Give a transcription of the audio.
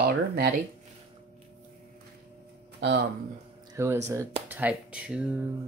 Daughter, Maddie, who is a type 2